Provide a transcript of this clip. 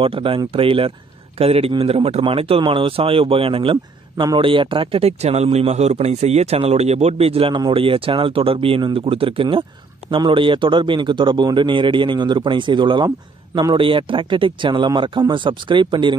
Water tank, trailer, கதிரடிக்கும் இயந்திரம் மற்றும் அனைத்து விதமான விவசாய உபகரணங்களும் நம்மளுடைய Tractor Tech channel மூலியமாக விற்பனை செய்ய சேனலுடைய போர்ட் பேஜில் நம்மளுடைய சேனல் தொடர்பு எண் வந்து கொடுத்துருக்குங்க. நம்மளுடைய தொடர்பு எண்ணுக்கு தொடர்பு கொண்டு நேரடியாக நீங்கள் வந்து விற்பனை செய்து கொள்ளலாம். நம்மளுடைய டிராக்டர்டெக் சேனலை மறக்காமல் சப்ஸ்கிரைப் பண்ணிருங்க.